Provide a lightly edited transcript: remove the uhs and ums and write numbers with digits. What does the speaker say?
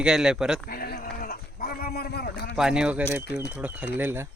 निघायला आहे परत. पाणी वगैरे पिऊन थोडं खाल्लेलं.